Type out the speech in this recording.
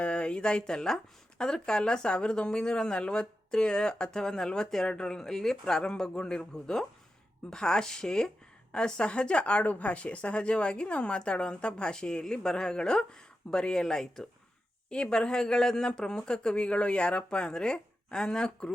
ಇದಾಯ್ತಲ್ಲ, ಅದರ ಕಾಲ 1940 ಅಥವಾ 42ರಲ್ಲಿ ಪ್ರಾರಂಭಗೊಂಡಿರ್ಬೋದು. ಭಾಷೆ ಸಹಜ ಆಡು ಭಾಷೆ, ಸಹಜವಾಗಿ ನಾವು ಮಾತಾಡುವಂಥ ಭಾಷೆಯಲ್ಲಿ ಬರಹಗಳು ಬರೆಯಲಾಯಿತು. ಈ ಬರಹಗಳನ್ನು ಪ್ರಮುಖ ಕವಿಗಳು ಯಾರಪ್ಪ ಅಂದರೆ ಅನಕೃ.